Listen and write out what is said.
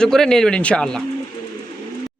করে নিয়ে নেবেন ইনশাআল্লাহ।